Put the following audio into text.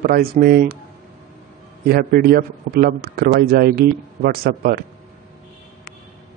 Price में यह PDF उपलब्ध करवाई जाएगी व्हाट्सएप पर।